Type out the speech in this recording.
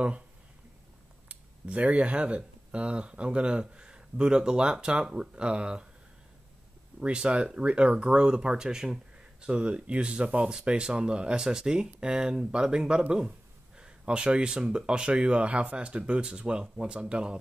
There you have it. I'm gonna boot up the laptop, resize or grow the partition so that it uses up all the space on the SSD, and bada bing, bada boom. I'll show you how fast it boots as well once I'm done all.